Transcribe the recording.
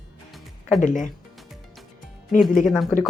കണ്ടില്ലേ? ഇനി ഇതിലേക്ക് നമുക്കൊരു